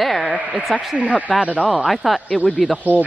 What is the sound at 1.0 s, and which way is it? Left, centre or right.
Speech, right.